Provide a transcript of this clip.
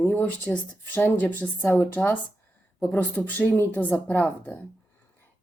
Miłość jest wszędzie przez cały czas, po prostu przyjmij to za prawdę.